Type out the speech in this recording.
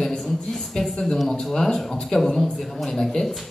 La maison de 10, personne de mon entourage, en tout cas au moment où on faisait vraiment les maquettes.